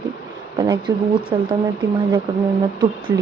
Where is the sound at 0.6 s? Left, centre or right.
Centre.